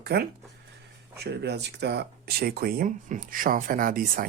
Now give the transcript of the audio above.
Bakın. Şöyle birazcık daha şey koyayım. Şu an fena değil sanki.